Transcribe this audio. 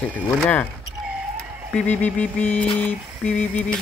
Chạy thử luôn nha. Pi pi pi pi pi pi pi pi.